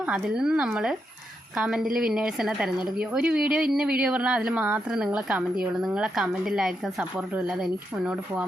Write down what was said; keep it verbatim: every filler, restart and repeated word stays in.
അതിൽ നിന്ന് നമ്മൾ കമൻറ്റിൽ വിന്നേഴ്സിനെ തിരഞ്ഞെടുക്കുകയും ഒരു വീഡിയോ ഇന്ന വീഡിയോ പറഞ്ഞാൽ അതിൽ മാത്രമേ നിങ്ങൾ കമൻറ്റ് ചെയ്യുള്ളൂ. നിങ്ങളെ കമൻറ്റിൽ ലൈക്കും സപ്പോർട്ടും ഇല്ലാതെ എനിക്ക് മുന്നോട്ട് പോകാൻ.